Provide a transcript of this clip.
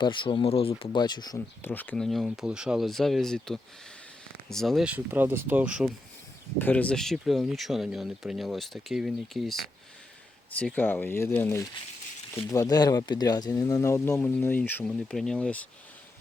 Першого морозу побачив, що трошки на ньому полишалось зав'язі, то залишив. Правда, з того, що перезащіплював, нічого на нього не прийнялось. Такий він якийсь цікавий. Єдиний. Тут два дерева підряд, і ні на одному, ні на іншому не прийнялось.